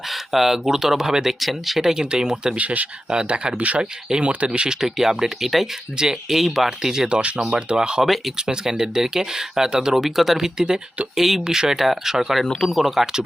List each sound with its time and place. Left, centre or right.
0.1 s speech: centre
2.6 s speech: right
3.1 s speech: right
4.8 s speech: centre
7.1 s speech: right
10.0 s speech: centre
10.3 s speech: centre
11.2 s speech: centre
11.4 s speech: centre
12.5 s speech: centre
12.7 s speech: centre